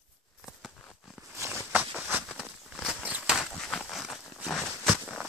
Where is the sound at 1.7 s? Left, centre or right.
Centre.